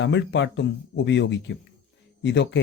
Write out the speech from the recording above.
തമിഴ് പാട്ടും ഉപയോഗിക്കും. ഇതൊക്കെ.